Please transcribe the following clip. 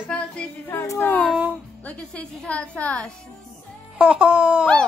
Found Stacey's hot sauce. Look at Stacey's hot sauce. Oh.